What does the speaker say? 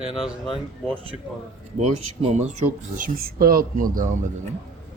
En azından boş çıkmadı. Boş çıkmamız çok güzel. Şimdi süper altına devam edelim.